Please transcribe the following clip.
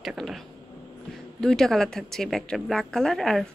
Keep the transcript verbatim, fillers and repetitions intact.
একটা কালার, দুইটা কালার থাকছে এই ব্যাগটার, ব্ল্যাক কালার আর।